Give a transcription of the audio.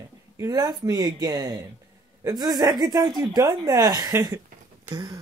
You left me again. That's the second time you've done that.